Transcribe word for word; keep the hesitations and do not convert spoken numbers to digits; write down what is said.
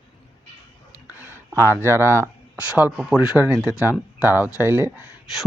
আর যারা স্বল্প পরিসরে নিতে চান তারাও চাইলে।